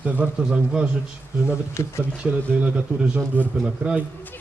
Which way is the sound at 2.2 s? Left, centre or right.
Centre.